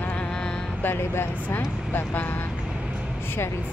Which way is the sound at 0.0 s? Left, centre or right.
Left.